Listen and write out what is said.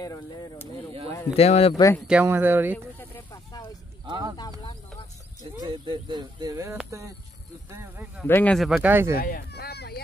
Démosle pues, ¿qué vamos a hacer ahorita? De veras, ustedes vengan. Vénganse para acá, dice.